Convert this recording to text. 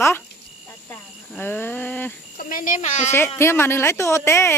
Los? Thiab mas nws lawv tuaj ua teb.